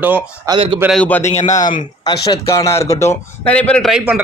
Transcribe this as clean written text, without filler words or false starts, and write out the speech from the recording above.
அதற்கு பிறகு பார்த்தீங்கன்னா அர்ஷத் கானாக இருக்கட்டும், நிறைய பேர் ட்ரை பண்ணுறாங்க.